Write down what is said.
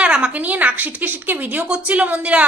আর আমাকে নিয়ে নাক সিটকে সিটকে ভিডিও করছিল মন্দিরা।